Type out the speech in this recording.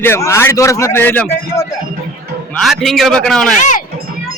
ಮಾಡಿ ತೋರಿಸ್ನತ್ ಹೇಳಿಲ್ಲ. ಮಾತ್ ಹಿಂಗಿರ್ಬೇಕ ನಾವನ.